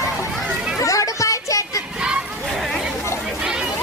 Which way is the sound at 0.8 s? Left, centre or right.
Left.